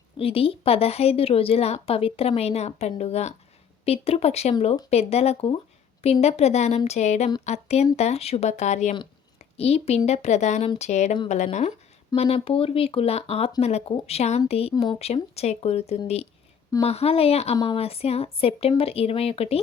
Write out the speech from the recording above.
ఇది 15 రోజుల పవిత్రమైన పండుగ. పితృపక్షంలో పెద్దలకు పిండ ప్రదానం చేయడం అత్యంత శుభకార్యం. ఈ పిండ ప్రదానం చేయడం వలన మన పూర్వీకుల ఆత్మలకు శాంతి, మోక్షం చేకూరుతుంది. మహాలయ అమావాస్య సెప్టెంబర్ 21.